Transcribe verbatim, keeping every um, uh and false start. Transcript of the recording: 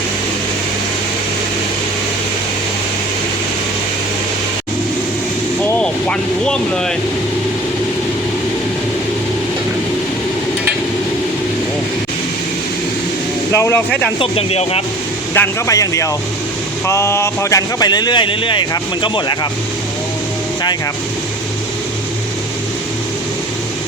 โอ้ควันท่วมเลย โอ้ เราเราแค่ดันศพอย่างเดียวครับ ดันเข้าไปอย่างเดียว พอพอดันเข้าไปเรื่อยๆเรื่อยๆครับ มันก็หมดแล้วครับ ใช่ครับ